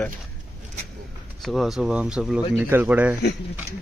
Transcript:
सुबह सुबह हम सब लोग निकल पड़े।